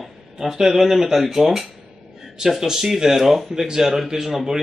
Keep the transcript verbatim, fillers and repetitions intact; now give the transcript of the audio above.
Αυτό εδώ είναι μεταλλικό, ψευτοσίδερο, δεν ξέρω, ελπίζω να μπορεί.